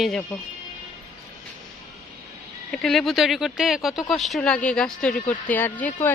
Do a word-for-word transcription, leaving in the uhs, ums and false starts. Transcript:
নিয়ে যাব। একটা লেবু তৈরি করতে কত কষ্ট লাগে গাছ তৈরি করতে, আর যে।